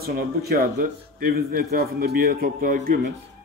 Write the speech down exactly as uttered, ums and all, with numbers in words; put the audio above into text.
Sonra bu kağıdı evinizin etrafında bir yere toprağa gömün.